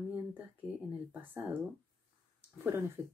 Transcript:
Herramientas que en el pasado fueron efectivas.